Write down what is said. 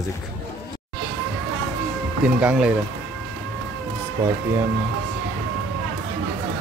ꯍꯧꯖꯤꯛ ꯇꯤꯟ ꯀꯥꯡ ꯂꯩꯔꯦ, ꯁ꯭ꯀꯣꯔꯄꯤꯌꯟ꯫